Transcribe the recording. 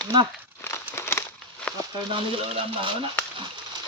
না, রাস্তায় না নিয়ে গেলে রান্না হবে না।